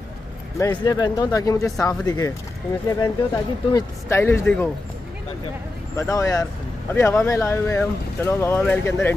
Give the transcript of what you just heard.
मैं इसलिए पहनता हूँ ताकि मुझे साफ दिखे, तुम इसलिए पहनते हो ताकि तुम स्टाइलिश दिखो। बताओ यार, अभी हवा महल आए हुए हैं हम। चलो अब हवा महल के अंदर।